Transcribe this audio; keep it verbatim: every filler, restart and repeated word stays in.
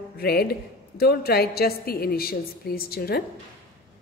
red. Don't write just the initials, please, children.